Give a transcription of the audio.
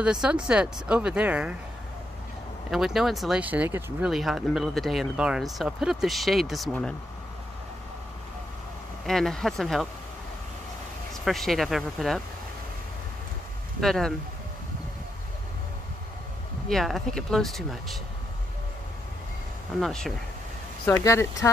The sunset's over there, and with no insulation, it gets really hot in the middle of the day in the barn. So I put up this shade this morning and I had some help. It's the first shade I've ever put up. But yeah, I think it blows too much. I'm not sure. So I got it tied.